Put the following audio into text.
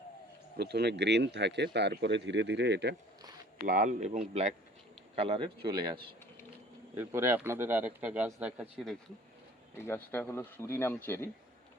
প্রথমে গ্রিন থাকে, তারপরে ধীরে ধীরে এটা লাল এবং ব্ল্যাক কালারের চলে আসে। এরপরে আপনাদের আরেকটা গাছ দেখাচ্ছি, দেখুন। এই গাছটা হলো সুরিনাম চেরি।